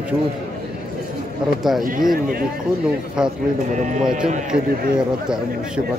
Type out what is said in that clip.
جوج رضاعيين اللي بيكونوا فاطمين من أمواتهم، كاين اللي بغى يرضعهم شي.